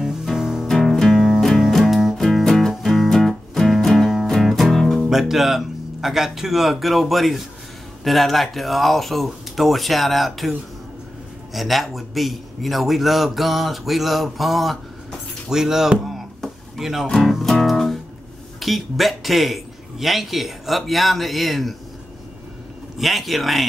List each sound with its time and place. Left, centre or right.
0.0 s music: centre
0.7 s music: centre
5.1 s a man's voice: centre
11.5 s a man's voice: centre
16.1 s a sound: centre
17.3 s music: centre
18.6 s a man's voice: centre
22.9 s a man's voice: centre